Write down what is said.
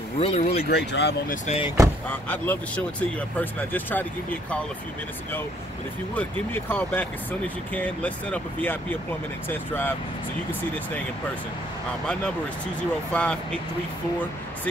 Really, really great drive on this thing. I'd love to show it to you in person. I just tried to give you a call a few minutes ago, but if you would, give me a call back as soon as you can. Let's set up a VIP appointment and test drive so you can see this thing in person. My number is 205-834-6.